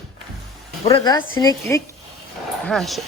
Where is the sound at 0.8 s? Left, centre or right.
Centre.